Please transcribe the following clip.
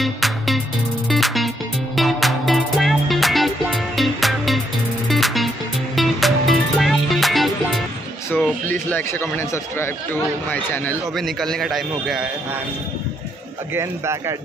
So please like, share, comment and subscribe to my channel. अभी निकलने का time हो गया है। I am again back at.